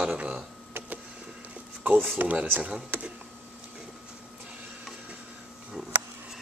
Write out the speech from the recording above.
Of cold flu medicine, huh?